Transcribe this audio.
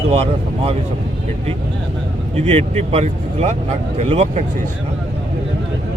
ద్వారా సమావేశం పెట్టి ఇది ఎట్టి పరిస్థితుల నాకు తెలియక చేసిన.